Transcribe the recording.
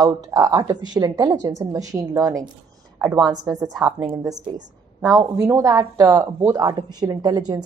Artificial intelligence and machine learning advancements that's happening in this space. Now, we know that both artificial intelligence